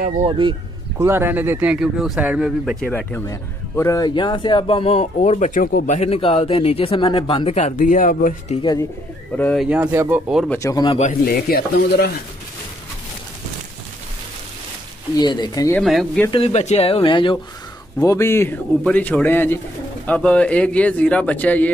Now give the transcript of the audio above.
वो अभी खुला रहने देते हैं क्योंकि उस साइड में भी बच्चे बैठे हुए हैं। और यहाँ से अब हम और बच्चों को बाहर निकालते हैं, नीचे से मैंने बंद कर दिया अब, ठीक है जी। और यहाँ से अब और बच्चों को मैं बाहर लेके आता हूँ ज़रा। ये देखें, ये मैं गिफ्ट भी बच्चे आए हुए हैं जो वो भी ऊपर ही छोड़े हैं जी। अब एक ये ज़ीरा बच्चा है, ये।